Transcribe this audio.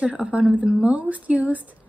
Of one of the most used.